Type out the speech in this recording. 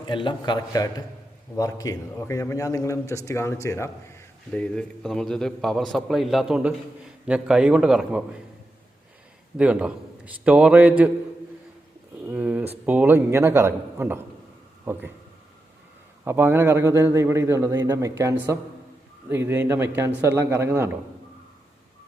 എല്ലാം കറക്റ്റായിട്ട് വർക്ക് ചെയ്യുന്നത്. ഓക്കെ, അപ്പോൾ ഞാൻ നിങ്ങളെ ജസ്റ്റ് കാണിച്ചു തരാം. ഇത് ഇപ്പോൾ നമ്മളിത് പവർ സപ്ലൈ ഇല്ലാത്തതുകൊണ്ട് ഞാൻ കൈ കൊണ്ട് കറക്കുമ്പോൾ ഇത് കണ്ടോ, സ്റ്റോറേജ് സ്പൂള് ഇങ്ങനെ കറങ്ങും കണ്ടോ. ഓക്കെ, അപ്പോൾ അങ്ങനെ കറങ്ങുന്നതിന് ഇവിടെ ഇത് കണ്ടോ, ഇതിന്റെ മെക്കാനിസം എല്ലാം കറങ്ങുന്നത് കണ്ടോ.